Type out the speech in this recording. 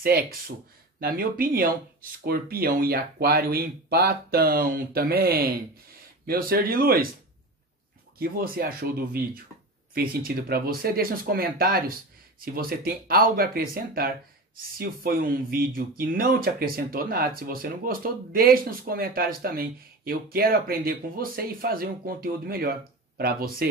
Sexo. Na minha opinião, Escorpião e Aquário empatam também. Meu ser de luz, o que você achou do vídeo? Fez sentido para você? Deixe nos comentários se você tem algo a acrescentar. Se foi um vídeo que não te acrescentou nada, se você não gostou, deixe nos comentários também. Eu quero aprender com você e fazer um conteúdo melhor para você.